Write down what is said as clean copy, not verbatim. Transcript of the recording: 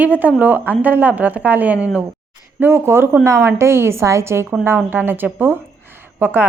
జీవితంలో అందరిలా బ్రతకాలి అని నువ్వు కోరుకున్నావంటే ఈ సాయి చేయకుండా ఉంటానని చెప్పు. ఒక.